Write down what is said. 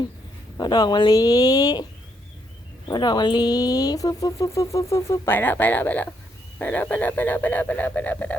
พ่อดอกมะลิ พ่อดอกมะลิ ฟึบฟึบฟึบฟึบฟึบฟึบฟึบ ไปแล้ว ไปแล้ว ไปแล้ว ไปแล้ว ไปแล้ว ไปแล้ว ไปแล้ว ไปแล้ว ไปแล้ว ไปแล้ว